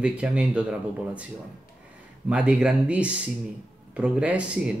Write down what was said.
Invecchiamento della popolazione, ma dei grandissimi progressi che